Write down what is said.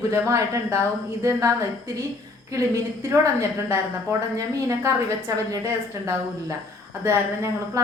വിപുലമായിട്ടുണ്ടാവും. ഇതെന്താന്ന് ഇത്തിരി കിളിമീൻ ഇത്തിരി ഉടഞ്ഞിട്ടുണ്ടായിരുന്നു. അപ്പോൾ ഉടഞ്ഞ മീനെ കറി വെച്ചാൽ വലിയ ടേസ്റ്റ് ഉണ്ടാവില്ല. അത് കാരണം ഞങ്ങൾ